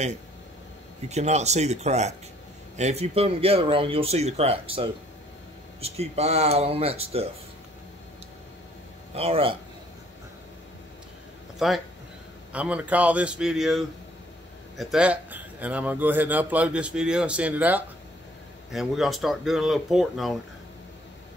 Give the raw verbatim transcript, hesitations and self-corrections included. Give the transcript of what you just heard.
You cannot see the crack. And if you put them together wrong, you'll see the crack. So just keep an eye out on that stuff. All right. I think I'm gonna call this video at that, and I'm gonna go ahead and upload this video and send it out. And we're gonna start doing a little porting on it.